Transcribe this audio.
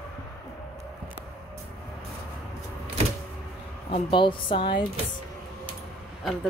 On both sides of the